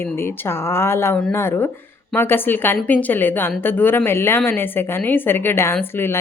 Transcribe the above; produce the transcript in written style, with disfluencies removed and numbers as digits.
చాలా ఉన్నారు. మాకు అసలు కనిపించలేదు. అంత దూరం వెళ్ళామనేసే కానీ సరిగ్గా డ్యాన్స్లు ఇలా.